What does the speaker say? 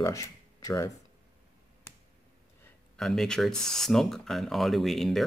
Flash drive and make sure it's snug and all the way in there.